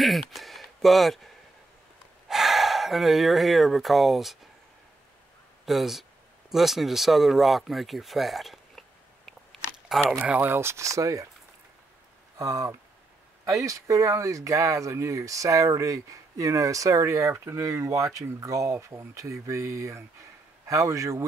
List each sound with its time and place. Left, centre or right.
0.0 s a sound: centre
2.2 s speech: centre
5.7 s speech: centre
10.2 s speech: centre
10.5 s speech: right
12.4 s speech: right